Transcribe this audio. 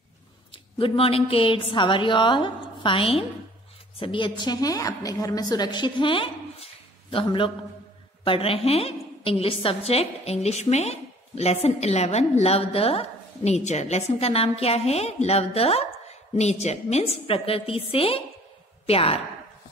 Good morning kids, how are you all? Fine? सभी अच्छे हैं, अपने घर में सुरक्षित हैं। तो हम लोग पढ़ रहे हैं English subject, English में lesson 11 love the nature. Lesson का नाम क्या है? Love the nature means प्रकृति से प्यार।